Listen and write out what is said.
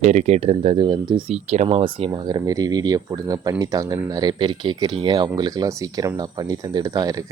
பேர் கேட்டிருந்தது வந்து சீக்கிரமாக வசியமாகிற மாரி வீடியோ போடுங்க, பண்ணித்தாங்கன்னு நிறைய பேர் கேட்குறீங்க. அவங்களுக்கெல்லாம் சீக்கிரம் நான் பண்ணி தந்துட்டு தான் இருக்கேன்.